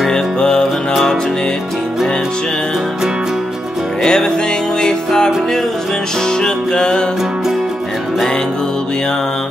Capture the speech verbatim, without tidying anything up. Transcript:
Trip of an alternate dimension, where everything we thought we knew's been shook up and mangled beyond.